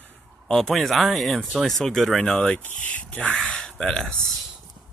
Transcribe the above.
Well, the point is, I am feeling so good right now. Like, badass.